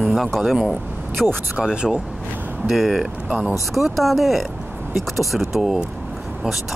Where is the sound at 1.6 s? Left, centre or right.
Centre.